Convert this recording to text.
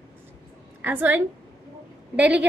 ᱟᱥᱚᱜ ᱟᱹᱧ ᱰᱮᱞᱤ ᱜᱮ᱾